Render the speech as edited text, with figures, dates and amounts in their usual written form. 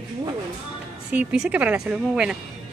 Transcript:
Muy bueno. Sí, dice que para la salud es muy buena.